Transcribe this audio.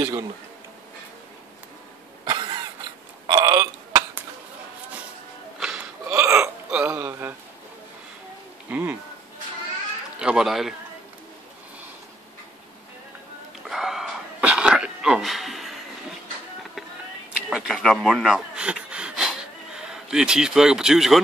Sekunder. Det var bare dejligt. Jeg kan stoppe munden af. Det er cheeseburger på 20 sekunder.